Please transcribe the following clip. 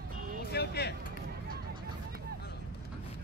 オッケーオッケー。